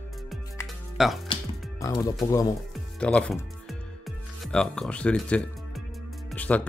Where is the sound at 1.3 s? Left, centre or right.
Centre.